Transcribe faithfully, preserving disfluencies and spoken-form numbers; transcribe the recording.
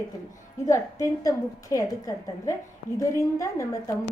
ಇದು ಅತ್ಯಂತ ಮುಖ್ಯ. ಎದಕ್ಕಂತಂದ್ರೆ ಇದರಿಂದ ನಮ್ಮ.